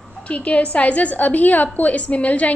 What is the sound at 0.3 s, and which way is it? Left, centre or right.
A woman's voice, left.